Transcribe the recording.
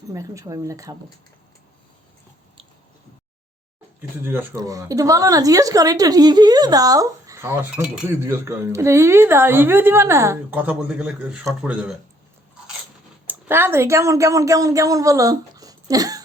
আমরা এখন সবাই মিলে খাবো। কিছু জিজ্ঞাসা করবো না। একটু বলো না, জিজ্ঞেস করো, একটু রিভিউ দাও। খাওয়ার সময় বসে জিজ্ঞেস করে। রিভিউ দাও, রিভিউ দিবা না? কথা বলতে গেলে শর্ট পড়ে যাবে। তাড়াতাড়ি কেমন কেমন কেমন কেমন বলো।